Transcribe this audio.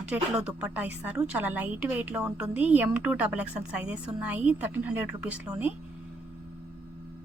రేట్లో దుప్పట్టా ఇస్తారు. చాలా లైట్ వెయిట్లో ఉంటుంది. M to XXL sizes ఉన్నాయి 1300 రూపీస్లోనే.